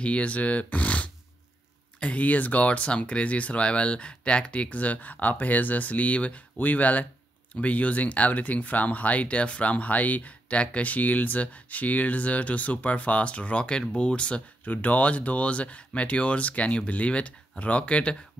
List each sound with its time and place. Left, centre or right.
0.0 s speech: left
14.6 s speech: left